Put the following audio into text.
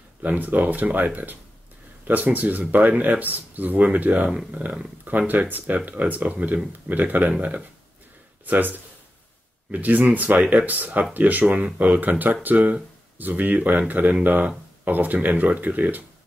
Landet es auch auf dem iPad. Das funktioniert mit beiden Apps, sowohl mit der Contacts-App als auch mit der Kalender-App. Das heißt, mit diesen zwei Apps habt ihr schon eure Kontakte sowie euren Kalender auch auf dem Android-Gerät.